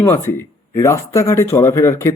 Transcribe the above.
মাসে রাস্তাঘাটে চলাফেরার ক্ষেত্রে।